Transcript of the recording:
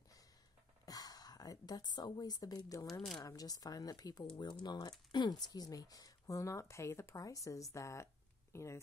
That's always the big dilemma. I just find that people will not, excuse me, will not pay the prices that, you know,